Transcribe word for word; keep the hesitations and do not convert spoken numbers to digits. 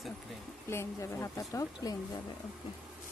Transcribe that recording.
Plane যাবে, হাতাটাও plane যাবে। ওকে।